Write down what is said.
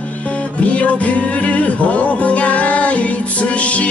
見送る方法がいつし。